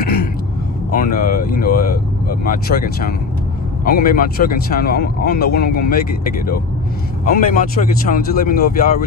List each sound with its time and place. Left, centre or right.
0.0 s gasp: left
0.9 s speech: left
7.2 s speech: left